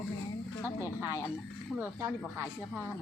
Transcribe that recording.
ตั้งแต่ขายอันผู้เลือกเจ้านี่บอกขายเสื้อผ้านะ